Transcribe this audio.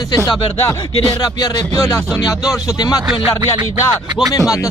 Es esta verdad, querés rapear repiola, soñador, yo te mato en la realidad. Vos me matas.